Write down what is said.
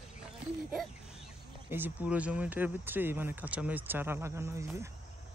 এই যে পুরো জমিটার ভিতরে মানে কাঁচামরিচ চারা লাগানো হয়েছে।